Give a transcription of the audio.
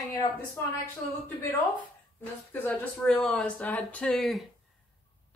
Hang it up. This one actually looked a bit off, and that's because I just realised I had two